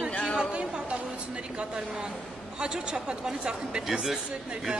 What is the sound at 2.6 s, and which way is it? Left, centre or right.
Speech, centre.